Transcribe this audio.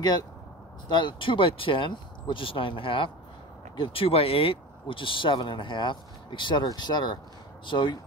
Get a 2 by 10, which is 9.5. Get a 2 by 8, which is 7.5, et cetera, et cetera. So